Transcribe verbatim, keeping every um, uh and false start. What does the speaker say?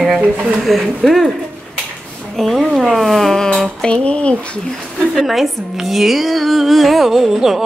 Oh, thank you. Nice view.